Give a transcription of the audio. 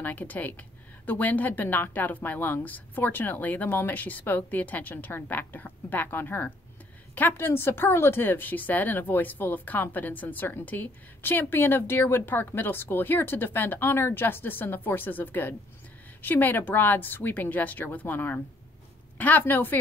I could take. The wind had been knocked out of my lungs. Fortunately, the moment she spoke, the attention turned back on her. "Captain Superlative," she said in a voice full of confidence and certainty, "champion of Deerwood Park Middle School, here to defend honor, justice, and the forces of good." She made a broad, sweeping gesture with one arm. "Have no fear.